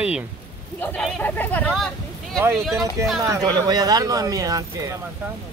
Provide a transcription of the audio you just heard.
Yo otra vez vengo a repartir. No, y usted no tiene nada. Yo le voy a dar, no es mía, que.